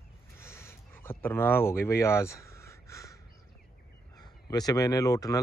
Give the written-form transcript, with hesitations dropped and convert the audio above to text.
खतरनाक हो गई भाई आज। वैसे मैंने लोटना।